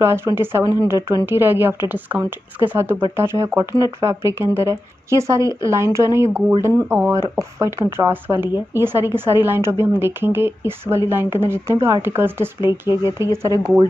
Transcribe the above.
Price 2720 रहेगी after discount. इसके साथ दुपट्टा जो है cotton net fabric के अंदर है। ये सारी लाइन जो है ना ये गोल्डन और off white contrast वाली है। ये सारी की सारी लाइन जो भी हम देखेंगे, इस वाली लाइन के अंदर जितने भी आर्टिकल्स डिस्प्ले किए गए थे ये सारे गोल्डन।